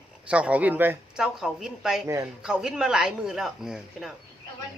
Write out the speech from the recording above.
เศร้าเขาวินไป เจ้าเขาวินไป แม่น เขาวินมาหลายมือแล้ว แม่น พี่น้อง